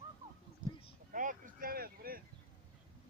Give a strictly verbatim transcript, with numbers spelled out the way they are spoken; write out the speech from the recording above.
Така, Кристияне, добре.